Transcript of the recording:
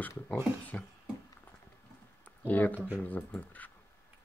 Вот и все. И это тоже закрой крышку.